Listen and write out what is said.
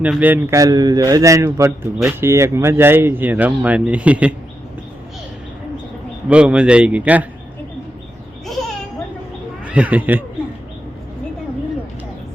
ને બેન કાલ અજાણ્યું પડતું, પછી એક મજા આવી છે રમવાની, બહુ મજા આવી ગઈ કા.